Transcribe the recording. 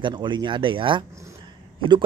Olinya ada ya. Hidupkan.